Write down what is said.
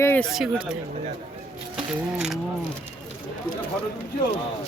এসছি ঘুরতে।